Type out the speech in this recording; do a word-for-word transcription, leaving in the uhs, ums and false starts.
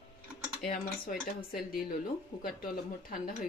এয়া মই ছয়টা হুইচেল দি ল'লোঁ। কুকাৰটো অলপ মোৰ ঠাণ্ডা হৈ।